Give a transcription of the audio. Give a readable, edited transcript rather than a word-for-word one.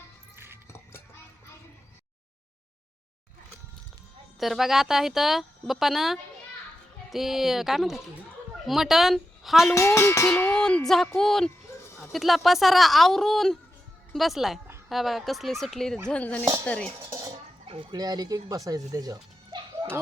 तर बघा आता इथं बाप्पानं ते काय म्हणतात मटण हलवून फिलवून झाकून तिथला पसारा आवरून बसलाय. हा बघा कसली सुटली झणझणीत तरी. उकळी आली की बसायचं त्याच्यावर.